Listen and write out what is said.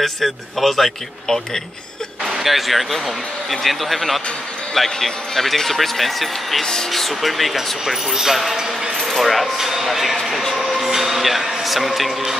I was like, okay. Guys, we are going home. In the end, don't have nothing. Like, everything's super expensive. It's super big and super cool, but for us, nothing special. Yeah, something.